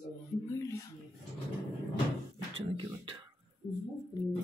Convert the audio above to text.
Были. Оттенки вот.